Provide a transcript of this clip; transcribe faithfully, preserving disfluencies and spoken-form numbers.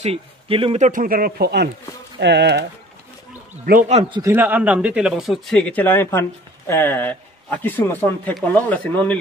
Si kilometer thong kar pho an block an chukhila an ram de te la bang so che ke chelai phan akisu mason thek kon long la sinon.